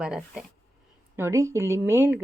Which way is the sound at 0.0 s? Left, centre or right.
Centre.